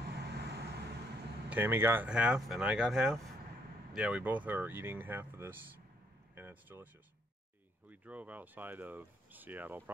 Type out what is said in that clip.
Tammy got half and I got half. Yeah, we both are eating half of this and it's delicious. We drove outside of Seattle.